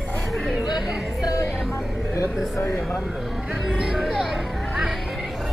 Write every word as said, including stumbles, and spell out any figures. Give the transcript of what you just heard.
Yo te estaba llamando. Yo te estaba llamando.